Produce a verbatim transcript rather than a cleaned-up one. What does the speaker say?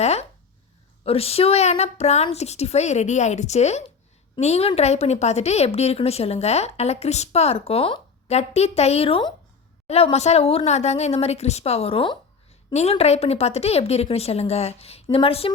ஒரு சுவையான PRAN sixty five ready ஆயிடுச்சு. நீங்களும் ட்ரை பண்ணி பார்த்துட்டு எப்படி இருக்குன்னு சொல்லுங்கள். நல்லா கிறிஸ்பாக இருக்கும். கட்டி தயிரும் நல்லா மசாலா ஊறினாதாங்க இந்த மாதிரி கிறிஸ்பாக வரும். நீங்களும் ட்ரை பண்ணி பார்த்துட்டு எப்படி இருக்குன்னு சொல்லுங்கள். இந்த மாதிரி.